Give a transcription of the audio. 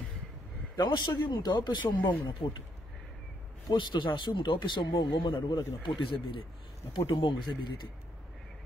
Yango soki moto aopesa mbongo na poto, posi tozala, soki moto aopesa mbongo, omona lokolaki na poto eza ebele. Na poto mbongo eza ebele te.